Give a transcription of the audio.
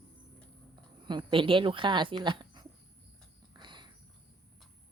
ไปเรียกลูกค้าสิล่ะ